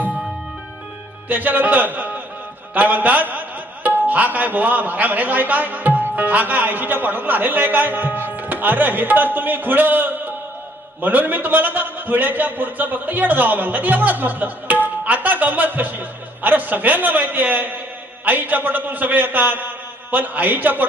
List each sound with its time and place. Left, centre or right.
1.3 s a man's voice: right